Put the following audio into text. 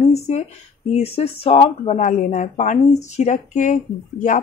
से इसे सॉफ्ट बना लेना है। पानी छिड़क के या।